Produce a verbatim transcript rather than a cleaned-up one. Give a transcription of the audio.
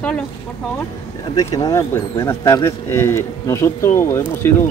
Solo, por favor. Antes que nada, pues buenas tardes. Eh, nosotros hemos sido